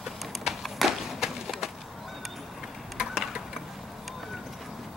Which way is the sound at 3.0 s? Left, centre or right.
Centre.